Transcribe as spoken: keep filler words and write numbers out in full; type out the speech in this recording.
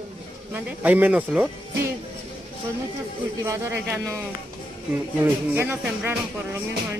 ¿Mande? ¿Hay menos flor? Sí, pues muchos cultivadores ya no, No, no, ya no sembraron por lo mismo.